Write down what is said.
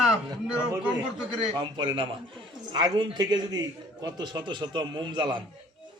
কম পড়ে না মা। আগুন থেকে যদি কত শত শত মোম জ্বালান।